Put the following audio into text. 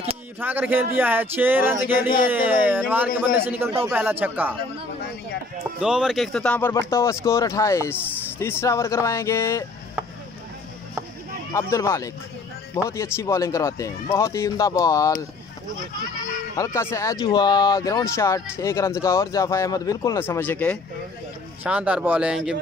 उठाकर खेल दिया है 6 रन के लिए। अनवार के बल्ले से निकलता हुआ पहला छक्का। 2 ओवर के इख्तिताम पर बढ़ता हुआ स्कोर 28। तीसरा ओवर करवाएंगे अब्दुल मालिक। बहुत ही अच्छी बॉलिंग करवाते हैं, बहुत ही उम्दा बॉल, हल्का से एज हुआ, ground shot, 1 run का और जाफा अहमद बिल्कुल न समझ सके। शानदार बॉलिंग।